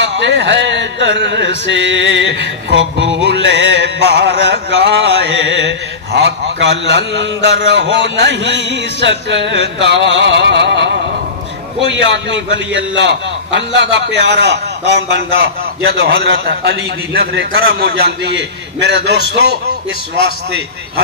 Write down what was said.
हैदर से कबूले बारगाहे हक कलंदर हो नहीं सकता। कोई आदमी वली अल्लाह, अल्लाह दा प्यारा तां बनदा जदों हजरत अली दी नजर करम हो जांदी है। मेरे दोस्तों, इस वास्ते।